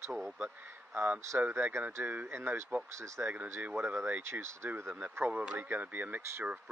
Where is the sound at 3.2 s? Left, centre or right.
Right.